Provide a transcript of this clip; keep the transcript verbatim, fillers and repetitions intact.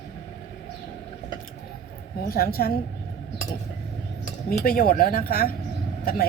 หมูสามชั้น มีประโยชน์แล้วนะคะ สมัย